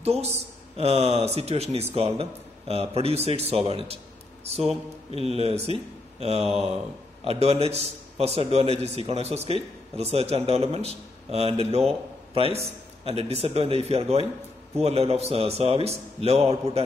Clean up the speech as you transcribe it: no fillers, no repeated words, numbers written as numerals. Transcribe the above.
Those situation is called producer sovereignty. So we'll see advantage. First advantage is economies of scale, research and development, and low price. And the disadvantage, if you are going, poor level of service, low output.